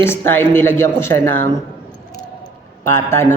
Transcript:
This time, nilagyan ko siya ng pata ng